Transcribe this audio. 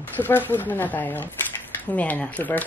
Superfood muna tayo. Mamaya na. Super.